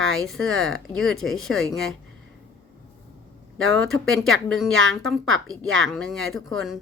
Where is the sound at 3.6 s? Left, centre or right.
Right.